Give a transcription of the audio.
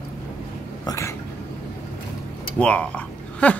Okay. Wow.